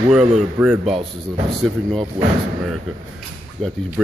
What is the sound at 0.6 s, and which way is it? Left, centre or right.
Speech, centre.